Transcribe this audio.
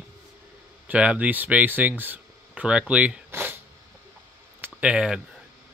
To have these spacings correctly. And